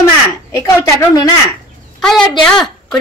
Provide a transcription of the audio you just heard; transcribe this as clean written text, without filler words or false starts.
Mà ấy câu chặt đâu nữa nè. Ai à đéo.